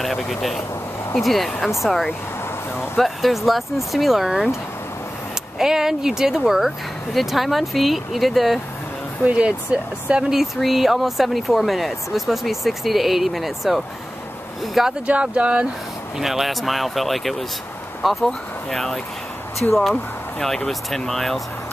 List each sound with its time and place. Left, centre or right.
0.0 s speech: centre
3.0 s speech: centre
5.6 s speech: centre
9.2 s speech: right
10.3 s speech: centre
15.0 s speech: right
16.2 s speech: centre